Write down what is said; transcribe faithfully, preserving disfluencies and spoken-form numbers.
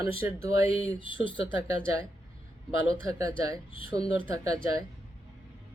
মানুষের দোয়াই সুস্থ থাকা যায়, ভালো থাকা যায়, সুন্দর থাকা যায়।